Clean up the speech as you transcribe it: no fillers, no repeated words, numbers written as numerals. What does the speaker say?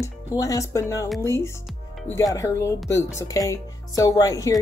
Last but not least, we got her little boots, okay? So right here,